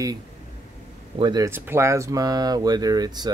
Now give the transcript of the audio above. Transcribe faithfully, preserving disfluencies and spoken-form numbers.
Whether it's plasma, whether it's uh,